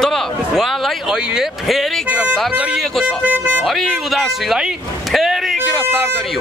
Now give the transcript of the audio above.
तर उहाँलाई अहिले फेरि गिरफ्तार गरिएको छ। हरि उदासीलाई फेरि गिरफ्तार गरियो।